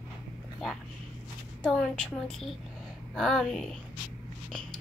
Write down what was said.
Yeah, the orange monkey.